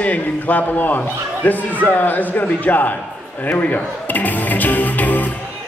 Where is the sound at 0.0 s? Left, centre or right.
Left.